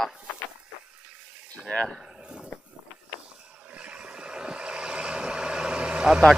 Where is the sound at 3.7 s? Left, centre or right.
Right.